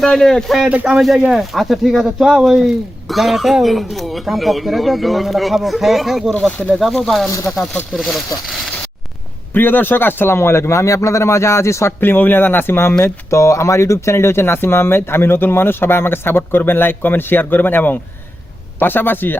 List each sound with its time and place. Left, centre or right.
0.0 s speech: centre
9.6 s a man's voice: left
11.9 s speech: left
13.3 s speech: left